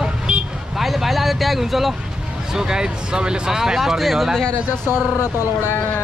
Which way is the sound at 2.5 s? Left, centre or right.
Centre.